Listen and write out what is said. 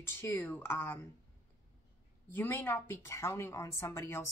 Too, you may not be counting on somebody else.